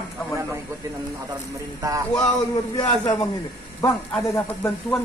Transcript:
Karena mengikuti aturan pemerintah. Wow, luar biasa Bang ini. Bang, ada dapat bantuan?